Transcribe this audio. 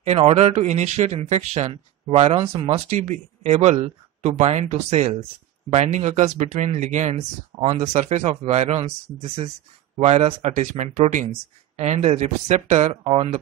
In order to initiate infection, virions must be able to bind to cells. Binding occurs between ligands on the surface of virions, this is virus attachment proteins, and a receptor on the